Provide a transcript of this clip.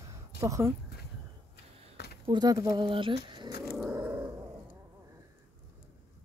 Baxın. Buradadır balaları.